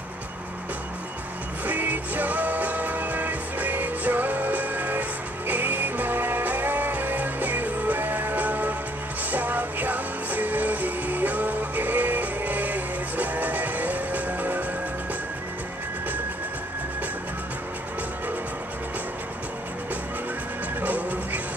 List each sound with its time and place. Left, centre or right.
1.7 s music: right
20.8 s music: right